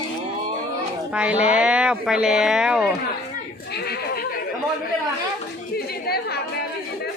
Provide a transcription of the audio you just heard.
ไปแล้วไปแล้ว พี่ชิดได้ผักแล้วพี่ชิดได้